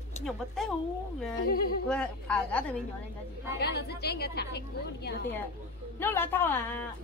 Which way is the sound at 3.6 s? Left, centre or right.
Left.